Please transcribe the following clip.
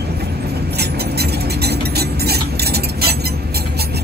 (no speech)